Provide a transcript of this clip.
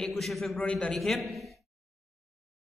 21শে ফেব্রুয়ারি তারিখে।